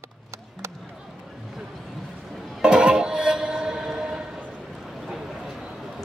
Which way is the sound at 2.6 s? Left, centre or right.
Centre.